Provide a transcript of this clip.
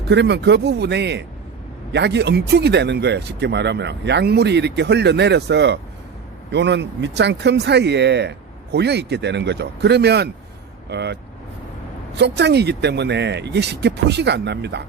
그러면 그 부분에 약이 응축이 되는 거예요. 쉽게 말하면 약물이 이렇게 흘러내려서 요는 밑장 틈 사이에 고여 있게 되는 거죠. 그러면 쏙장이기 때문에 이게 쉽게 표시가 안 납니다.